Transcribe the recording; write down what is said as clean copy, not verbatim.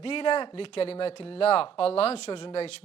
Dile li kelimetillah. Allah'ın sözünde hiçbir